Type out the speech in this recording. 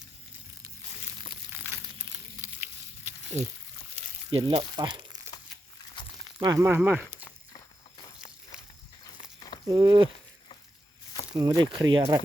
เออ เย็นแล้วไป มามามา เออ ไม่ได้เคลียร์อะไร